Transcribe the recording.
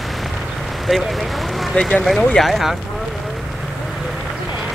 Đi trên bãi núi vậy hả?